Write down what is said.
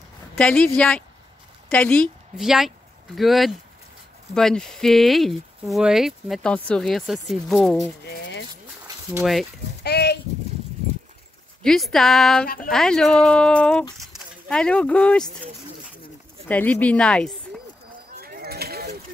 Thalie, viens. Thalie, viens. Good. Bonne fille. Oui. Mets ton sourire, ça c'est beau. Oui. Hey. Gustave. Allô. Allô, Gust. Thalie, be nice.